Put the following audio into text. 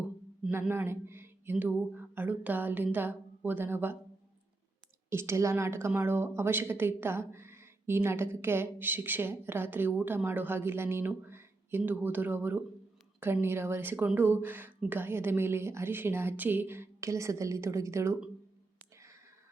ನನ್ನಾಣೆ ಎಂದು ಅಳುತ್ತಾ ಅಲ್ಲಿಂದ ಹೋದನವ. ಇಷ್ಟೆಲ್ಲ ನಾಟಕ ಮಾಡೋ ಅವಶ್ಯಕತೆ ಇತ್ತಾ? ಈ ನಾಟಕಕ್ಕೆ ಶಿಕ್ಷೆ ರಾತ್ರಿ ಊಟ ಮಾಡೋ ಹಾಗಿಲ್ಲ ನೀನು ಎಂದು ಹೋದರು ಅವರು. ಕಣ್ಣೀರ ಒರೆಸಿಕೊಂಡು ಗಾಯದ ಮೇಲೆ ಅರಿಶಿಣ ಹಚ್ಚಿ ಕೆಲಸದಲ್ಲಿ ತೊಡಗಿದಳು.